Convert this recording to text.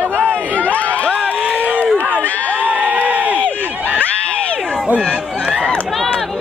Vai! Vai!